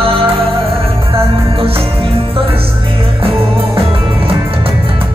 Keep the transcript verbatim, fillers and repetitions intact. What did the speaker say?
Tantos pintores viejos.